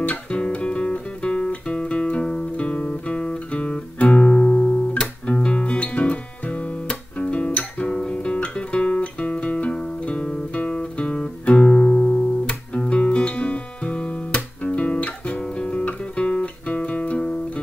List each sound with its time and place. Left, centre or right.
0.0 s music: left
12.7 s guitar: left